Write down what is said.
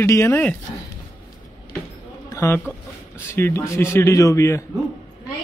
D है ना ये? हाँ, CCD जो भी है।